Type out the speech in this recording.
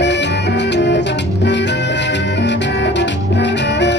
(no speech)